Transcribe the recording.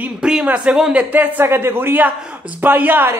In prima, seconda e terza categoria sbagliare.